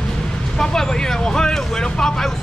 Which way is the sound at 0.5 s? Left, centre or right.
Centre.